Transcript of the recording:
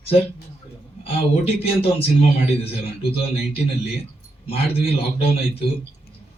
Sir, OTP ಅಂತ ಒಂದು cinema ಮಾಡಿದ್ದೆ ಸರ್ ನಾನು 2019ರಲ್ಲಿ ಮಾಡಿದ್ವಿ. ಲಾಕ್ಡೌನ್ ಆಯಿತು.